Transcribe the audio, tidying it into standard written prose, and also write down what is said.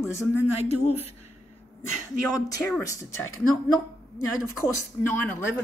Than they do of the odd terrorist attack. Not you know, of course, 9/11.